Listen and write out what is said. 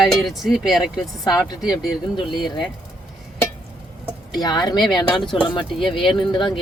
ஆவிருச்சு. இப்போ இறக்கி வச்சு சாப்பிட்டுட்டு எப்படி இருக்குன்னு சொல்லிடுறேன். யாருமே வேண்டாம்னு சொல்ல மாட்டீங்க, வேணும்னு தான்.